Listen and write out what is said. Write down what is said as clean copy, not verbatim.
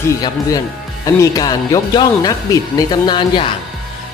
ครับเพื่อนๆและมีการยกย่องนักบิดในตำนานอย่าง